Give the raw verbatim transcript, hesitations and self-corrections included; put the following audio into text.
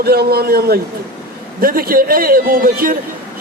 Radıyallahu anh'ın yanına gitti. Dedi ki ey Ebu Bekir.